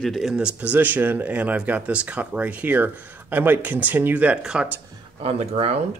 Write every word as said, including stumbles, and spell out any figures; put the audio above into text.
In this position, and I've got this cut right here. I might continue that cut on the ground.